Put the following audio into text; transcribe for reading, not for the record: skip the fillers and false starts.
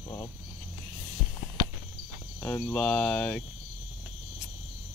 Wow. And like.